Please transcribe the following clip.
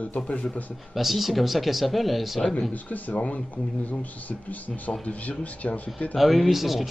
T'empêche de passer. Bah si, c'est comme ça qu'elle s'appelle. C'est Ouais, mais est-ce que c'est vraiment une combinaison? Parce que c'est plus une sorte de virus qui a infecté ta Ah oui, c'est ce que